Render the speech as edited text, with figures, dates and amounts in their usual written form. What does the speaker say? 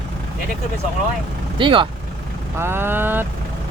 เดี๋ยวจะขึ้นไป200 จริงเหรอ ปาด